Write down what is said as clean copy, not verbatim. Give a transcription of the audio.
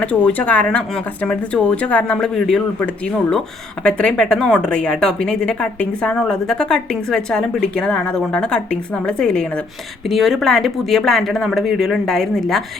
ചോദിച്ച കാരണം, കസ്റ്റമേഴ്സ് ചോദിച്ച കാരണം നമ്മൾ വീഡിയോയിൽ ഉൾപ്പെടുത്തിയെന്നുള്ളൂ. അപ്പോൾ എത്രയും പെട്ടെന്ന് ഓർഡർ ചെയ്യുക കേട്ടോ. പിന്നെ ഇതിന്റെ കട്ടിങ്സ് ആണുള്ളത്. ഇതൊക്കെ കട്ടിങ്സ് വെച്ചാലും പിടിക്കുന്നതാണ്. അതുകൊണ്ടാണ് കട്ടിങ്സ് നമ്മൾ സെയിൽ ചെയ്യുന്നത്. പിന്നെ ഈ ഒരു പ്ലാന്റ് പുതിയ പ്ലാന്റാണ്, നമ്മുടെ വീഡിയോയിൽ ഉണ്ടായിരുന്നില്ല.